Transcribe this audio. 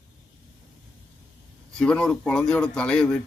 சிவன் ஒரு குழந்தையோட தலையை வெட்டி.